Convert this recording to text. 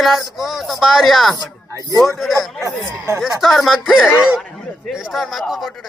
கோவத்தை பாரியா போட்டுடு. எஸ்டார் மக்கு, எஸ்டார் மக்கு போட்டுடு.